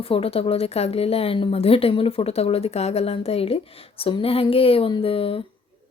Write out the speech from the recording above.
Photo ತಗೊಳ್ಳೋದಕ್ಕಾಗಲಿಲ್ಲ and ಮದುವೆ ಟೈಮಲ್ಲೂ photo ತಗೊಳ್ಳೋದಕ್ಕಾಗಲ್ಲ ಅಂತ ಹೇಳಿ ಸುಮ್ಮನೆ ಹಾಗೆ ಒಂದು.